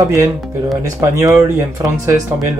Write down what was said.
Bien, pero en español y en francés también.